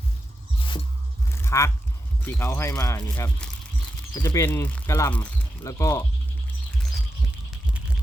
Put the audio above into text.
ผักที่เขาให้มานี่ครับ ก็จะเป็นกระหล่ำแล้วก็